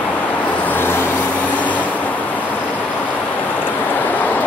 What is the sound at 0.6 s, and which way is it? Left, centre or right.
Vehicle, left.